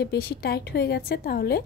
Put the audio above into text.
বেশি টাইট হয়ে গেছে তাহলে।